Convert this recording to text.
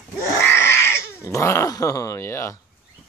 Yeah.